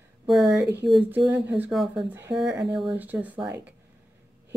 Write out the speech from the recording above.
Where he was doing his girlfriend's hair, and it was just like, he